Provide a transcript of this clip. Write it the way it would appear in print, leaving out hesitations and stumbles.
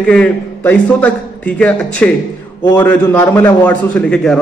लेके 2300 तक, ठीक है, अच्छे, और जो नॉर्मल है वो 800 से लेके 11।